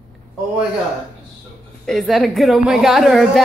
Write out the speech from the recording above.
Oh my god. Is that a good oh my god or a bad?